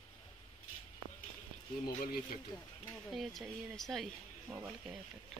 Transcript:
ये मोबाइल की इफेक्ट है। यो चाहिँ रहेछ है, मोबाइलको इफेक्ट।